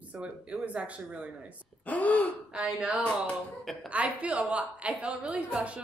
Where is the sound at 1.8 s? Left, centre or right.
Centre.